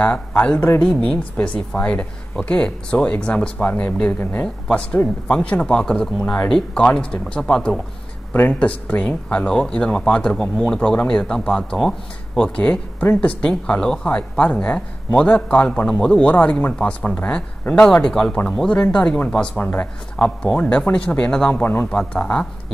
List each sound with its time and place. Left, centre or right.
0.0 s a man's voice: centre
7.5 s speech: centre
8.3 s a man's voice: left
21.6 s a man's voice: left
22.1 s a man's voice: centre